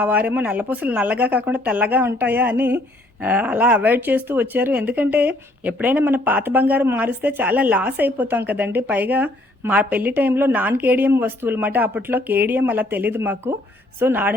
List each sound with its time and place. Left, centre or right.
0.0 s speech: centre